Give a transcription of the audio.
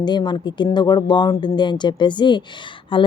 మనకి కింద కూడా బాగుంటుంది అని చెప్పేసి అలా.